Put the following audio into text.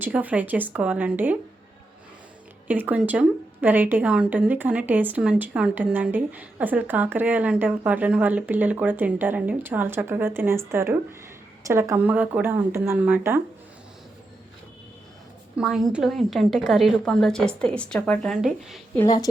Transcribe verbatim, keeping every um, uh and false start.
మంచిగా ఫ్రై చేసుకోవాలండి. ఇది కొంచెం వెరైటీగా ఉంటుంది, కానీ టేస్ట్ మంచిగా ఉంటుందండి. అసలు కాకరకాయలు అంటే పడని వాళ్ళు పిల్లలు కూడా తింటారండి, చాలా చక్కగా తినేస్తారు. చాలా కమ్మగా కూడా ఉంటుందన్నమాట. మా ఇంట్లో ఏంటంటే కర్రీ రూపంలో చేస్తే ఇష్టపడరండి, ఇలా.